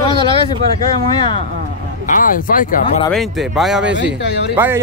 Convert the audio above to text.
La vez para que vayamos allá. Ah, en Faisca, para 20. Vaya, Bessie. Vaya.